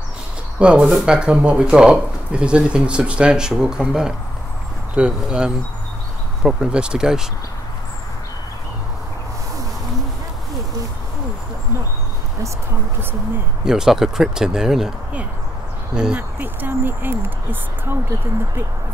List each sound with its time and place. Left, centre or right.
0.6 s speech: centre
13.7 s speech: centre
15.9 s speech: centre
16.2 s speech: right